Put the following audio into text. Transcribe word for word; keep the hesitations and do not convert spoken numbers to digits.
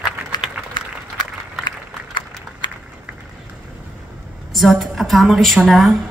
זאת הפעם הראשונה.